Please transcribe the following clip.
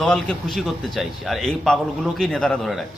দলকে খুশি করতে চাইছে, আর এই পাগলগুলোকেই নেতারা ধরে রাখছে।